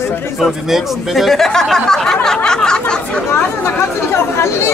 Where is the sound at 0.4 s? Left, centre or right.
Centre.